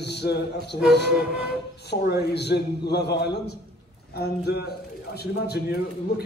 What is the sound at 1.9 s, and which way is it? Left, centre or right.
A man's voice, left.